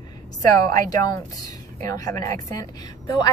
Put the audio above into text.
So I don't, you know, have an accent. Though I